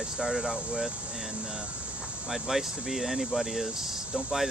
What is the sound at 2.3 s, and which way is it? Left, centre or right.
Speech, centre.